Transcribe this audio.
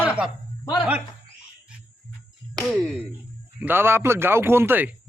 दादा, आपलं गाव कोणतं आहे?